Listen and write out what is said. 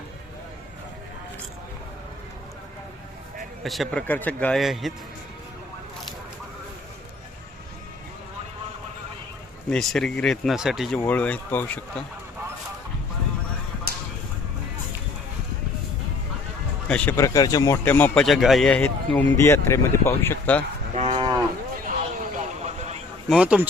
अशा प्रकारच्या गाय आहेत. नैसर्गिक रेतनासाठी जे वळू आहेत पाहू शकता. अशा प्रकारच्या मोठ्या मापाच्या गायी आहेत उमदी यात्रेमध्ये पाहू शकता. मग तुमच्या.